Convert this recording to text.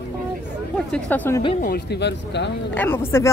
Pode ser que estacione bem longe, tem vários carros. É, mas você vê.